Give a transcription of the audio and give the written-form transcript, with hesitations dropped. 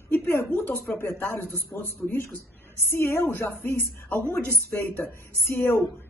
E pergunto aos proprietários dos pontos turísticos se eu já fiz alguma desfeita, se eu